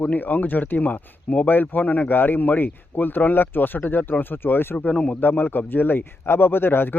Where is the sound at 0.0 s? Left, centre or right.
Left.